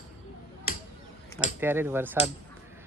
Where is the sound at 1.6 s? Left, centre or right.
Centre.